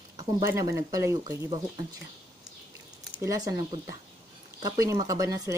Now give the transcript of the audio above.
Akong bana ba nagpalayo kay gibahuan siya. Pilasan lang punta. Kapoy ni makabana sa.